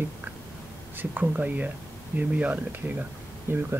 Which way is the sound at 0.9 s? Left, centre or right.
Right.